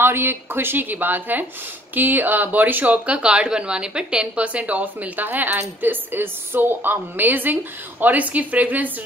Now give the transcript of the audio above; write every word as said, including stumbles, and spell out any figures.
और ये खुशी की बात है कि बॉडी शॉप का कार्ड बनवाने पर ten percent of मिलता है and this is so amazing. और इसकी फ्रेग्रेंस।